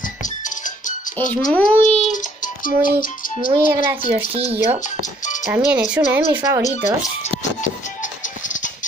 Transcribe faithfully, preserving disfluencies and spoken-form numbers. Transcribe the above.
Es muy, muy, muy graciosillo. También es uno de mis favoritos.